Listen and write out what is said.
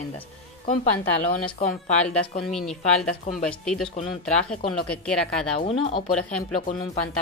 Con pantalones, con faldas, con minifaldas, con vestidos, con un traje, con lo que quiera cada uno, o por ejemplo con un pantalón.